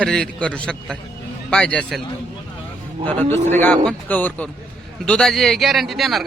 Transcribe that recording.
खरेदी करू शकताय पाहिजे असेल तर. तर दुसरे गाय आपण कव्हर करू. दुधाची गॅरंटी देणार का?